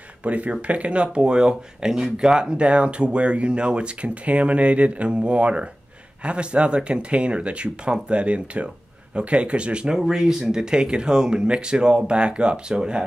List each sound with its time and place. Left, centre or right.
0.2 s speech: right